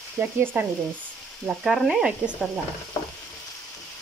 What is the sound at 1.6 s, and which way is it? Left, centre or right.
Speech, centre.